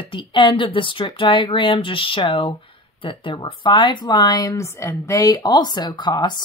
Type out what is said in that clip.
At the end of the strip diagram, just show that there were 5 limes and they also cost.